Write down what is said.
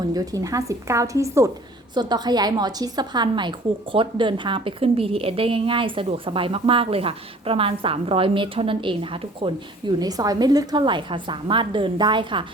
ลโยธิน 59 ที่สุด ส่วนต่อขยายหมอชิดสะพานใหม่คูคตเดินทางไปขึ้น BTS ได้ง่ายๆ สะดวกสบายมากๆเลยค่ะ ประมาณ 300 เมตรเท่านั้นเองนะคะทุกคนอยู่ในซอยไม่ลึกเท่าไหร่ค่ะ สามารถเดินได้ค่ะ